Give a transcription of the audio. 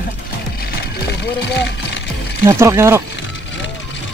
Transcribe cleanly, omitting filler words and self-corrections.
Nyatrok, nyatrok.